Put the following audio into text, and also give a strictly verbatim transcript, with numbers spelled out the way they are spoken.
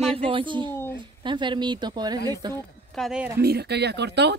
Está enfermito, pobrecito. De su cadera. Mira que ya cortó.